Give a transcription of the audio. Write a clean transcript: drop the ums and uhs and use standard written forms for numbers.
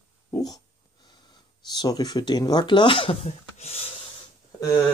Huch. Sorry für den Wackler.